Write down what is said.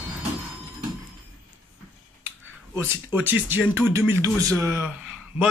Otis GN2 2012.